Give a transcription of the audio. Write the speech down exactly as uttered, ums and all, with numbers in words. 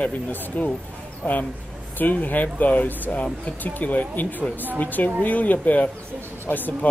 Have in the school um, do have those um, particular interests, which are really about, I suppose,